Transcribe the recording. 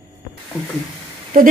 ওকে। তো।